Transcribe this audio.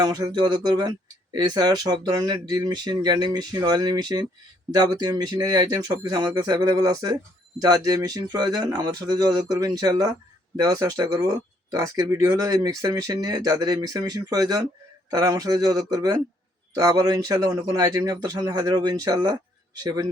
আমার সাথে যোগাযোগ করবেন। এছাড়া সব ধরনের drill machine, grinding machine, oiling machine, যাবতীয় মেশিনারি আইটেম সব কিছু আমার কাছে অ্যাভেলেবেল আছে। যার যে মেশিন প্রয়োজন আমার সাথে যোগাযোগ করবেন, ইনশাআল্লাহ দেওয়ার চেষ্টা করব। তো আজকের ভিডিও হলো এই মিক্সার মেশিন নিয়ে। যাদের এই মিক্সার মেশিন প্রয়োজন তারা আমার সাথে যোগাযোগ করবেন। তো আবারও ইনশাআল্লাহ অন্য কোনো আইটেম নিয়ে আপনার সামনে হাজির হবো ইনশাআল্লাহ। সে পর্যন্ত।